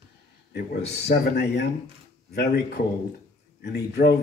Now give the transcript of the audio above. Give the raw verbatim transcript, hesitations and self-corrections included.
It was seven A M, very cold, and he drove.